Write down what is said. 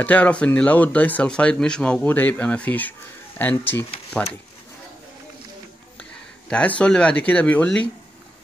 هتعرف ان لو ال disulfide مش موجودة يبقى مفيش antibody. تعال السؤال اللي بعد كده بيقول لي.